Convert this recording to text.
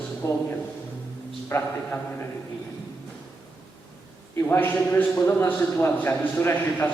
Z Bogiem, z praktykami religijnymi. I właśnie to jest podobna sytuacja. Historia się czasem.